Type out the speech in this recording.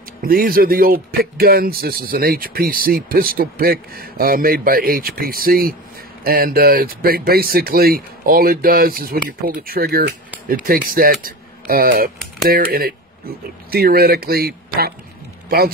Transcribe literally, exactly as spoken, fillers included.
These are the old pick guns. This is an H P C pistol pick uh, made by H P C. And uh, it's ba- basically all it does is when you pull the trigger, it takes that uh, there and it theoretically pop, bounces.